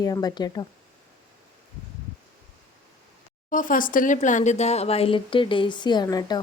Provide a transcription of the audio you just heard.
ചെയ്യാൻ പറ്റുക കേട്ടോ. അപ്പോൾ ഫസ്റ്റിലെ പ്ലാന്റ് ഇതാ വയലറ്റ് ഡേസിയാണ് കേട്ടോ.